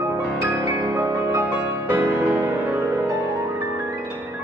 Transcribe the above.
(no speech)